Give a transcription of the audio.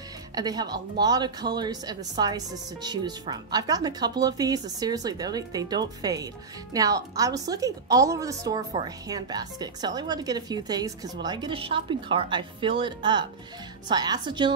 And they have a lot of colors and the sizes to choose from. I've gotten a couple of these, and seriously, they don't fade. Now, I was looking all over the store for a handbasket, because I only want to get a few things, because when I get a shopping cart, I fill it up. So I asked the